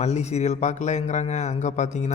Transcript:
மல்லி சீரியல் பார்க்கலங்கிறாங்க. அங்கே பார்த்தீங்கன்னா.